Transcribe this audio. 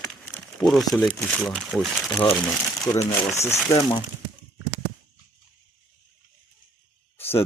Поросль як пішла, ось гарна коренева система. Все.